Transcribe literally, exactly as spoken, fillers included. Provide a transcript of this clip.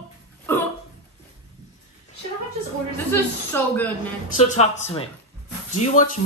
Should I have just ordered This is so good, Nick. So talk to me. Do you watch